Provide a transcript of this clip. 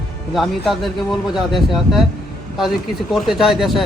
কিন্তু আমি তাদেরকে বলবো, যারা দেশে আছে তাদের কিছু করতে চায় দেশে।